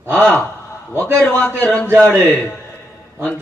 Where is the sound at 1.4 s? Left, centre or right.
Centre.